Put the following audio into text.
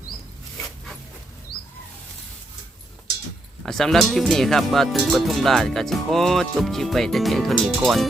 สำหรับคลิปนี้ครับบ่าวตึงปทุมราชก็สิขอจบคลิปไปแต่เพียงเท่านี้ก่อน